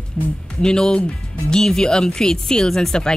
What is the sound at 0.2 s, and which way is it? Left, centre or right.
Speech, centre.